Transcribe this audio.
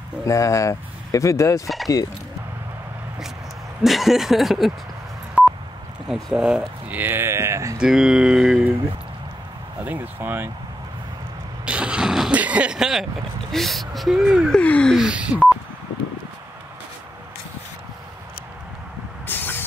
Nah. If it does, fuck it. Like that. Yeah. Dude. I think it's fine.